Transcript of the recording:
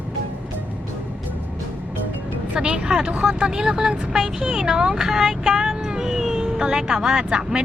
สวัสดีค่ะทุกคนตอนนี้เรากำลังจะไปที่หนองคายกัน ตอนแรกกะว่าจะไม่